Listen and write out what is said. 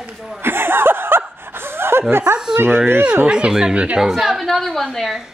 That's where you're supposed to leave your coat. I have another one there.